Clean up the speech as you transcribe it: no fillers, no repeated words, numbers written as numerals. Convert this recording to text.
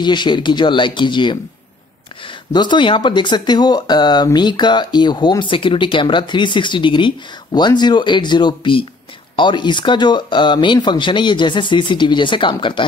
Share कीजिए और like कीजिए। दोस्तों यहाँ पर देख सकते हो मी का ये home security camera 360 degree 1080p और इसका जो मेन फंक्शन है ये जैसे सीसीटीवी जैसे काम करता है।